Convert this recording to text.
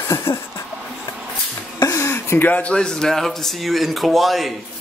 Congratulations, man. I hope to see you in Kauai.